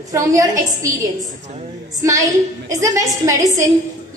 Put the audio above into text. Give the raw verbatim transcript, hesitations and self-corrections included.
From your experience. Smile is the best medicine.